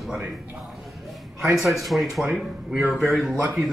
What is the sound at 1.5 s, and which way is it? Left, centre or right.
Speech, centre.